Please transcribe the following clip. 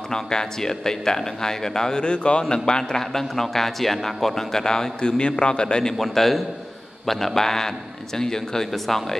ក្នុងការជាអតីតនឹងហើយក៏ដោយ ឬក៏នឹងបានត្រាស់ដឹងក្នុងការជាអនាគតនឹងក៏ដោយ គឺមានប្រក្រតីនិមន្តទៅបិណ្ឌបាត។ អញ្ចឹងយើងឃើញព្រះសង្ឃអី